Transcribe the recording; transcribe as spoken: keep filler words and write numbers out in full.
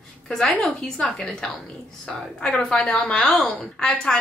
'Cause I know he's not gonna tell me, so I gotta find out on my own. I have time.